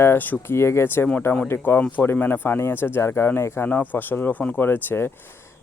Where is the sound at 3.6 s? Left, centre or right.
Left.